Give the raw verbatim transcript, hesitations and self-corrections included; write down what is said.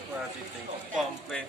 Vähän sitten pomppi.